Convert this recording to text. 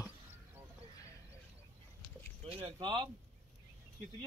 صاحب، کتنی؟